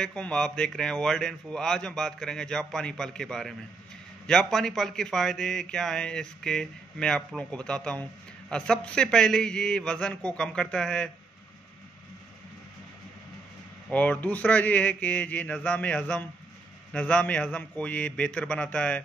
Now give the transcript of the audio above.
आप देख रहे हैं वर्ल्ड इन्फो। आज हम बात करेंगे जापानी फल के बारे में। जापानी फल के फ़ायदे क्या हैं इसके मैं आप लोगों को बताता हूँ। सबसे पहले ये वज़न को कम करता है और दूसरा ये है कि ये निज़ाम हज़म को ये बेहतर बनाता है।